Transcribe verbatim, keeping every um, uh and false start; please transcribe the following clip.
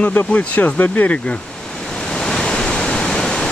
Надо плыть сейчас до берега.